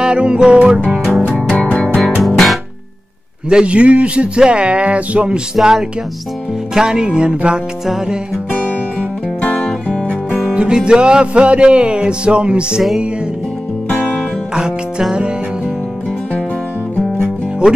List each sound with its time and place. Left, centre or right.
0.0 s music: centre
2.2 s music: centre
3.4 s music: centre
5.6 s music: centre
7.8 s music: centre
9.4 s music: left
10.4 s music: centre
14.5 s music: centre